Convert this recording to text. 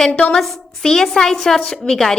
Saint Thomas CSI church വികാരി.